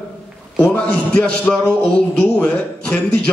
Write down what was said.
Ona ihtiyaçları olduğu ve kendi